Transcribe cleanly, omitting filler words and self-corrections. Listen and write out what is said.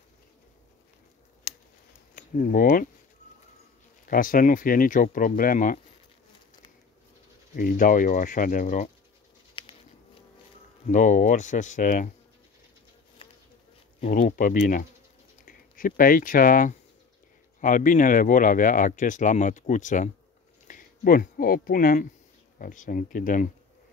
Bun. Ca să nu fie nicio problemă, îi dau eu așa de vreo două ori să se rupă bine. Și pe aici albinele vor avea acces la mătcuță. Bun, o punem, ca să închidem.